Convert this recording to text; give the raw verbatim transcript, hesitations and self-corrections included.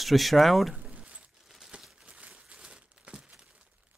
Extra shroud.